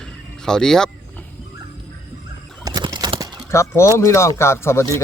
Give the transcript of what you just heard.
เขาดีครับ ครับผมพี่น้องกราบสวัสดี